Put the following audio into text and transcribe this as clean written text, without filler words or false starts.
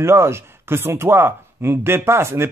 Loge que son toit dépasse, n'est